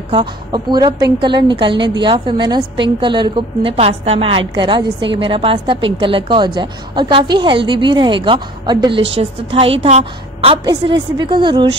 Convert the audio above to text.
रखा और पूरा पिंक कलर निकलने दिया। फिर मैंने उस पिंक कलर को अपने पास्ता में ऐड करा, जिससे कि मेरा pasta pink colour का हो जाए और काफ़ी हेल्दी भी रहेगा और डिलीशियस तो था ही था। आप इस रेसिपी को ज़रूर।